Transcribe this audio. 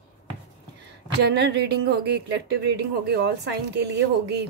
General reading होगी, collective reading होगी, all sign के लिए होगी।